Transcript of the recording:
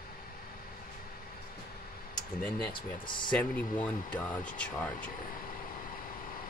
And then next we have the 71 Dodge Charger.